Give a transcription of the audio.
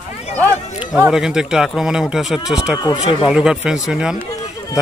আবারও কিন্তু একটি আক্রমণে উঠে আসার চেষ্টা করছে বালুরঘাট ফ্রেন্ডস ইউনিয়ন।